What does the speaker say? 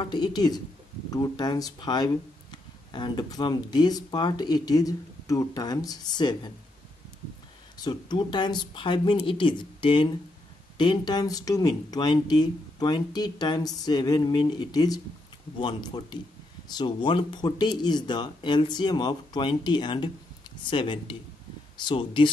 It is 2 times 5, and from this part it is 2 times 7. So 2 times 5 mean it is 10, 10 times 2 mean 20, 20 times 7 mean it is 140. So 140 is the LCM of 20 and 70. So this